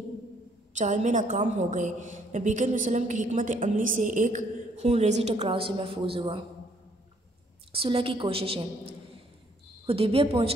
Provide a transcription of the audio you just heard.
चाल में नाकाम हो गए। नबी करीम वसल्लम की हिकमत अमली से एक खून रेज़ी टकराव से महफूज हुआ। सुलह की कोशिशें। हुदैबिया पहुँच।